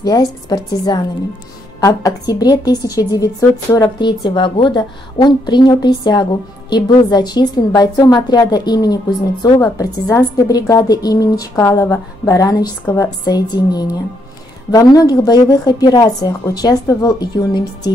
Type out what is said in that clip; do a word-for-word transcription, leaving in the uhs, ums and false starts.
Связь с партизанами. А в октябре тысяча девятьсот сорок третьего года он принял присягу и был зачислен бойцом отряда имени Кузнецова партизанской бригады имени Чкалова Барановичского соединения. Во многих боевых операциях участвовал юный мститель.